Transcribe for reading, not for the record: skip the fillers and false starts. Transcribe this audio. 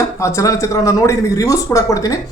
ಆ ಚಲನಚಿತ್ರವನ್ನು ನೋಡಿ ನಿಮಗೆ ರಿವ್ಯೂಸ್ ಕೂಡ ಕೊಡ್ತೀನಿ.